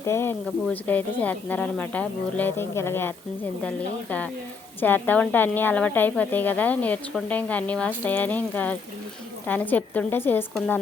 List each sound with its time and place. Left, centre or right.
0.0 s a woman's voice: centre